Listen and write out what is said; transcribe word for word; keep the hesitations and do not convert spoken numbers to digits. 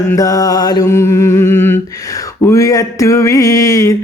வந்தாலும் உயர்த்துவீர்.